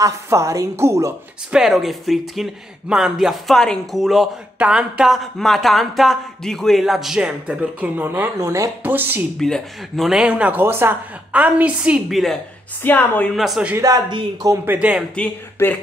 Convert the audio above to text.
A fare in culo. Spero che Friedkin mandi a fare in culo tanta, ma tanta di quella gente, perché non è possibile, non è una cosa ammissibile. Stiamo in una società di incompetenti.